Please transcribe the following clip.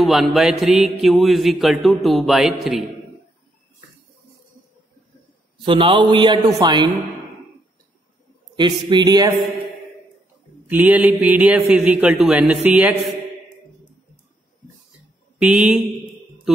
1 by 3, Q is equal to 2 by 3. So now we are to find its PDF. Clearly PDF is equal to NCX P to